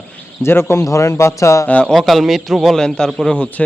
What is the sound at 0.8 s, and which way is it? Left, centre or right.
Speech, left.